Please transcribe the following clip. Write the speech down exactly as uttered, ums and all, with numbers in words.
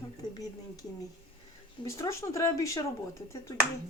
Ти бідненький мій. Тобі срочно треба більше роботи. Ти тоді.